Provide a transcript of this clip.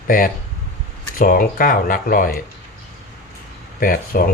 829หลักร้อย 8 2